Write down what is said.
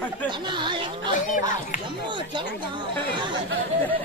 அண்ணா, எம்மா, சொல்லுங்க.